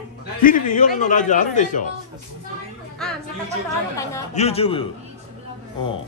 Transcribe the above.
フィリピン夜のラジオあるでしょ。あ、見たことあるかな。 YouTube。うん。